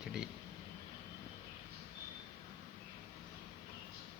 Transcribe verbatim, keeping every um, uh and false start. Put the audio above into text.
D.